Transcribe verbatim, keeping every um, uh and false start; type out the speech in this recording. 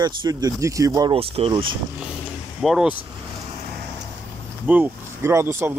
Сегодня дикий мороз, короче. Мороз был градусов.